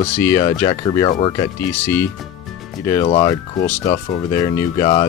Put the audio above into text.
See Jack Kirby artwork at DC. He did a lot of cool stuff over there, New Gods.